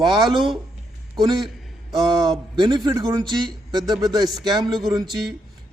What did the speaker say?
వాళ్ళు కొన్ని బెనిఫిట్ గురించి, పెద్ద పెద్ద స్కామ్ల గురించి.